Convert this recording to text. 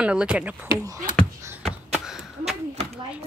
I'm gonna look at the pool.